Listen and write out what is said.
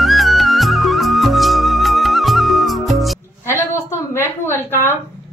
Hello दोस्तों, मैं हूं अलका।